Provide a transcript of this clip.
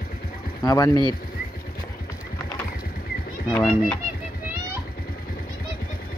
Mga 1 minute. Mga 1 minute.